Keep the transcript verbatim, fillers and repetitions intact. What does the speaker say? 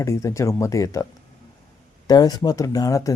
त्यांच्या रूममध्ये येतात. त्यावेळेस मात्र नाना.